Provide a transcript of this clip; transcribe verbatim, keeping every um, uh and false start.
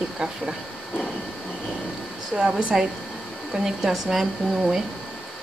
Kaf la. So apre sa, konekte ansanm pou nou wè.